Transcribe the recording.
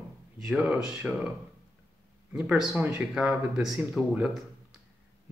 Gjë është që një person që ka vetëbesim të ulët.